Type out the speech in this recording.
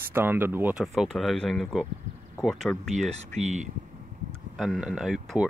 Standard water filter housing, they've got quarter BSP in and out port.